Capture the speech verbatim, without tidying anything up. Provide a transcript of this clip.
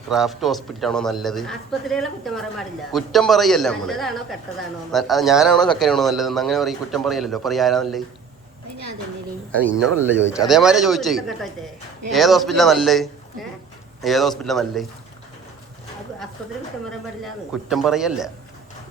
Craft ഹോസ്പിറ്റലാണോ നല്ലത്? ആസ്പത്രികളെ കുറ്റം പറയാൻ പാടില്ല. കുറ്റം പറയല്ല നമ്മള്. നല്ലതാണോ കെട്ടതാണോ? ന- ആ, ഞാനാണോ ചക്കരയാണോ നല്ലതെന്ന് അങ്ങനെ പറയും. കുറ്റം പറയല്ലോ. പറയാ ആരാ നല്ലത്? ഞാൻ തന്നെ. അത് നിന്നോടല്ലേ ചോദിച്ചത്, അതേമാതിരി ചോദിച്ചേ. കേട്ടോ. ഏത് ഹോസ്പിറ്റലാ നല്ലത്? ഏത് ഹോസ്പിറ്റലാ നല്ലത്? അത് ആസ്പത്രി കുറ്റം പറയാൻ പാടില്ല. കുറ്റം പറയല്ല.